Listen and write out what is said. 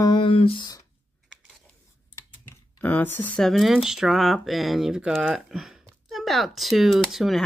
It's a 7-inch drop, and you've got about 2.5